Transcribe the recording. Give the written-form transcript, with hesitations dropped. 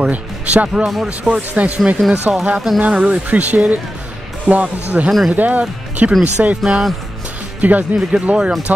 For you. Chaparral Motorsports, thanks for making this all happen, man. I really appreciate it. Law Offices of Henry Haddad, keeping me safe, man. If you guys need a good lawyer, I'm telling